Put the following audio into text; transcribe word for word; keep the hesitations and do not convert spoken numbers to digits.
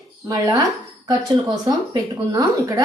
మళ్ళా ఖర్చుల కోసం పెట్టుకుందాం ఇక్కడ.